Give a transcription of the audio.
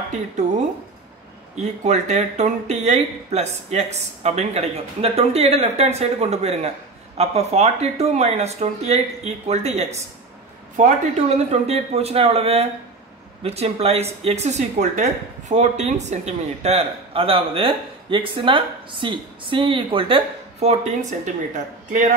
42 equal to 28 plus x அப்படின்னு கிடைக்கும். இந்த 28 left hand side கொண்டு போயிருங்க. அப்போ 42 minus 28 equal to x. 42லேருந்து 28 போச்சுன்னா எவ்வளவு? Which implies x is equal to 14 centimeter. அதாவது xனா c, c equal to 14 centimeter. Clear?